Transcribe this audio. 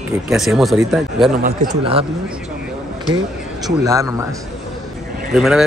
¿Qué hacemos ahorita? Vean nomás qué chulada, plebes. Qué chulada nomás. Primera vez.